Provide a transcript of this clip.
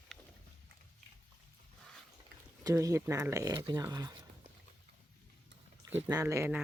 เจอเห็ดหน้าแหล่พี่น้อง เห็ดหน้าแหล่หน้า